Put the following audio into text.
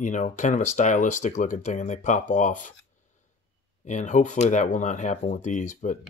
kind of a stylistic looking thing, and they pop off. And hopefully that will not happen with these, but